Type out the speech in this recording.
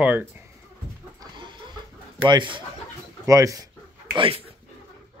Part. Life. Life. Life.